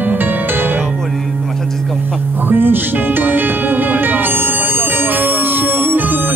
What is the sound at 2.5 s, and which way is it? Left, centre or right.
Music, right.